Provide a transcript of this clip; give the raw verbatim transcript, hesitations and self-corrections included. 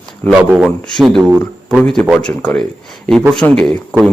লবণ, সিঁদুর প্রভৃতি বর্জন করে। এই প্রসঙ্গে কবি।